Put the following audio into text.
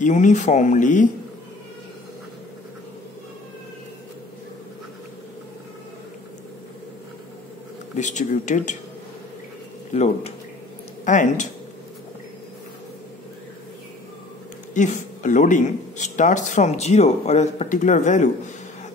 Uniformly distributed load. And if loading starts from 0 or a particular value,